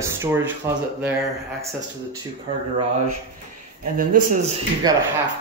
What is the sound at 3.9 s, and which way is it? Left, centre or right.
A man's voice, right.